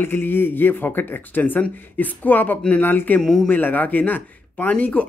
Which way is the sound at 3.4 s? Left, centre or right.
Left.